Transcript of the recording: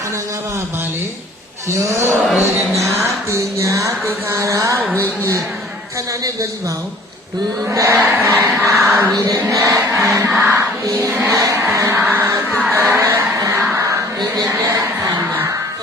ခန္ဓာ၅ပါးပါလေရုပ်ဝေဒနာတင်ညာသင်္ခါရဝိညာဉ်ခန္ဓာနဲ့ပြောကြည့်ပါဦးရူပခန္ဓာဝေဒနာခန္ဓာတင်ညာခန္ဓာသင်္ခါရခန္ဓာဝိညာဉ်ခန္ဓာ။